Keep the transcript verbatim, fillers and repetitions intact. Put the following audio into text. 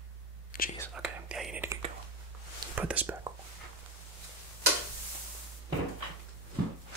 Jeez, okay. Yeah, you need to get going. Put this back.